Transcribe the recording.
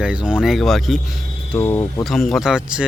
Guys, অনেক বাকি। তো প্রথম কথা হচ্ছে।